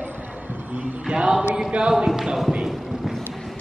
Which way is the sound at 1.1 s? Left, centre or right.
Right.